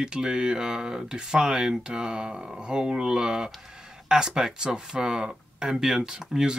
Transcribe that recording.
Defined whole aspects of ambient music.